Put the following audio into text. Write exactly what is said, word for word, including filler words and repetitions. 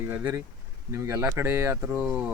ಈಗ ಅದೇ ರೀ, ನಿಮ್ಗೆ ಎಲ್ಲ ಕಡೆ ಆದರೂ.